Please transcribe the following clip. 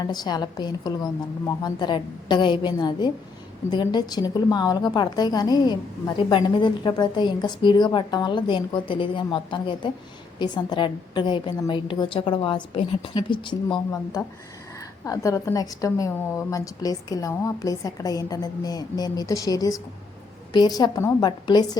అంటే చాలా పెయిన్ఫుల్గా ఉందండి. మొహం అంతా రెడ్గా అయిపోయింది నాది. ఎందుకంటే చినుకులు మామూలుగా పడతాయి కానీ మరి బండి మీద వెళ్ళేటప్పుడు అయితే ఇంకా స్పీడ్గా పడటం వల్ల దేనికో తెలియదు కానీ మొత్తానికి అయితే ఫేస్ అంతా రెడ్గా అయిపోయింది. మా ఇంటికి వచ్చి కూడా వాసిపోయినట్టు అనిపించింది మొహం అంతా. ఆ తర్వాత నెక్స్ట్ మేము మంచి ప్లేస్కి వెళ్ళాము. ఆ ప్లేస్ ఎక్కడ ఏంటనేది నేను మీతో షేర్ పేరు చెప్పను, బట్ ప్లేస్.